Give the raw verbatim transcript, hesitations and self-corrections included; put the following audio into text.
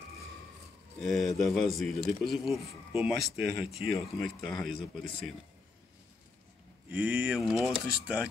É, da vasilha. Depois eu vou pôr mais terra aqui, ó, como é que tá a raiz aparecendo. E o outro está